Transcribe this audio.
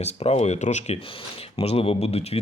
Справою. Трошки, можливо, будуть.